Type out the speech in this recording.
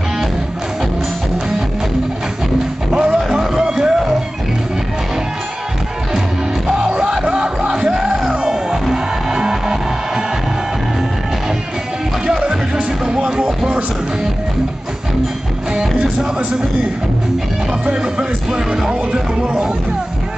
All right, Hard Rock Hell. All right, Hard Rock Hell. I gotta introduce you to one more person. He just happens to be my favorite bass player in the whole damn world.